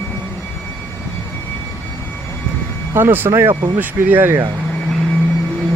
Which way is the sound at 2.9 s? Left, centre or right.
Right.